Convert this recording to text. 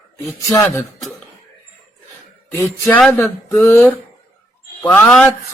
त्याच्यानंतर 5.